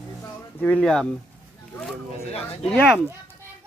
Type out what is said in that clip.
Si William. William!